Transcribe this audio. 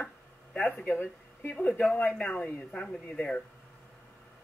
That's a good one. People who don't like Malamutes. I'm with you there.